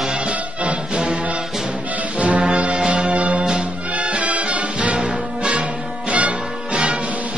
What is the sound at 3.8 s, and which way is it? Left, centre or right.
Music, right.